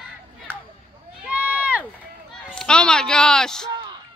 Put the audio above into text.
Go! Oh my gosh.